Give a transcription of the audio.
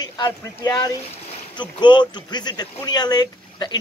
We are preparing to go to visit the Kuniya Lake, the